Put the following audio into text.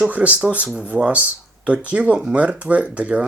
Христос в вас, то тіло мертве для